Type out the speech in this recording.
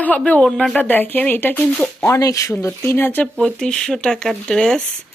হবে ওড়নাটা দেখেন, এটা কিন্তু অনেক সুন্দর। 3500 টাকার ড্রেস।